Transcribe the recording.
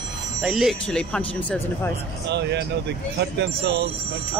They literally punching themselves in the face. Oh yeah, no, they cut themselves.